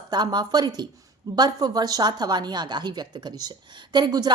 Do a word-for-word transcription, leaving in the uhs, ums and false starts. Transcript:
સપ્તાહમાં ફરીથી બરફ વર્ષા થવાની આગાહી વ્યક્ત કરી છે. ત્યારે ગુજરાત.